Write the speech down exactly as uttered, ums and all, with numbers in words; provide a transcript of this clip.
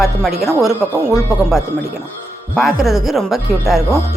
பார்த்து மடிக்கணும், ஒரு பக்கம் உள் பக்கம் பார்த்து மடிக்கணும். பார்க்குறதுக்கு ரொம்ப க்யூட்டாக இருக்கும்.